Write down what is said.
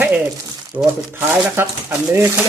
ระเอกตัวสุดท้ายนะครับ อันนี้เขา